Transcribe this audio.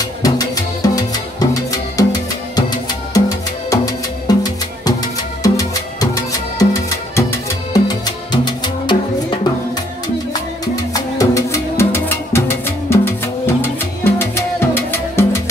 Amadita de mi querer, agradecido con perdón, soy María, la quiero querer.